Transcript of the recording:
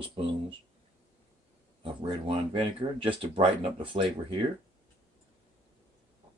Tablespoons of red wine vinegar just to brighten up the flavor here.